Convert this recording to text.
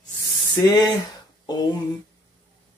Ser ou